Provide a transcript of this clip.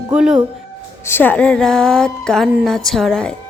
গুলো সারা রাত কান্না ছড়ায়।